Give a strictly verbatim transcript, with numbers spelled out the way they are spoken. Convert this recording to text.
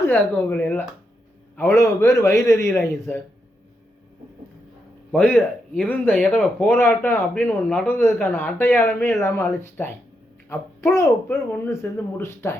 பாதுகாக்க உங்களை எல்லாம். அவ்வளோ பேர் வயிறு எறிகிறாங்க சார். வயிறு இருந்த இடம் போராட்டம் அப்படின்னு ஒன்று நடந்ததுக்கான அடையாளமே இல்லாமல் அழிச்சிட்டாங்க. அவ்வளோ பேர் ஒன்று சேர்ந்து முடிச்சிட்டாங்க.